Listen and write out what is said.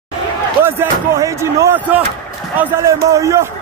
Ô Zé, correr de novo, ó. Ó os alemão aí, ó.